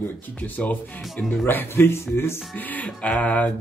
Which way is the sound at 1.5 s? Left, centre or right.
Left.